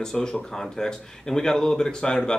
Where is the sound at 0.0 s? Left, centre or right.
Centre.